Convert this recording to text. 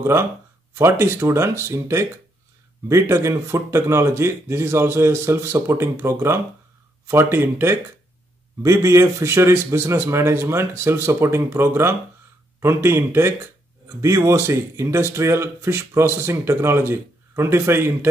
Program, 40 students intake. BTech in Food Technology, this is also a self-supporting program, 40 intake. BBA Fisheries Business Management, self-supporting program, 20 intake. BOC Industrial Fish Processing Technology, 25 intake.